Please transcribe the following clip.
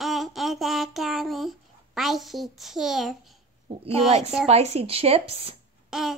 And I got me spicy chips. You like spicy chips? And.